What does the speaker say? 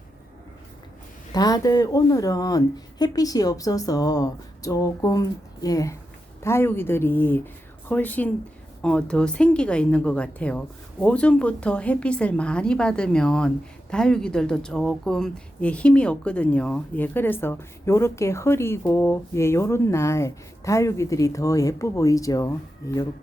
다들 오늘은 햇빛이 없어서 조금 다육이들이 훨씬 더 생기가 있는 것 같아요. 오전부터 햇빛을 많이 받으면 다육이들도 조금 힘이 없거든요. 예, 그래서 요렇게 흐리고 요런 날 다육이들이 더 예뻐 보이죠. 예, 요렇게.